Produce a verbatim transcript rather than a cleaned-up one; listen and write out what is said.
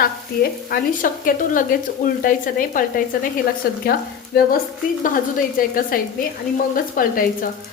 टाकतीये आणि शक्यतो लगेच उलटायचं नाही, पलटायचं नाही, हे लक्षात घ्या. व्यवस्थित भाजू द्यायचं एका साईडने आणि मगच पलटायचं.